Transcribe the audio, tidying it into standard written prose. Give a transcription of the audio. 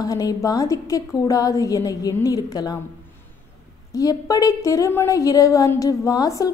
மகனை பாதிக்க கூடாது என எண்ணியிருக்கலாம். எப்படி திருமண இரவு அன்று வாசல்